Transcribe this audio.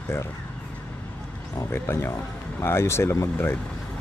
O, kita nyo, maayos sila mag-drive.